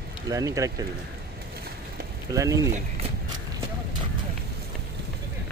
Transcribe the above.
Planning correct है, planning नहीं है।